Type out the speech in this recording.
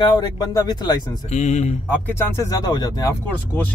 और एक बंदा विथ लाइसेंस है, आपके चांसेस ज्यादा हो जाते हैं। Of course cost.